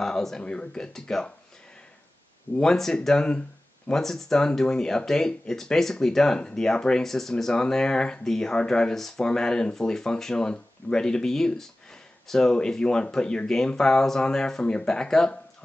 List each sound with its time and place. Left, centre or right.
0.0 s speech: centre
2.5 s speech: centre
4.0 s speech: centre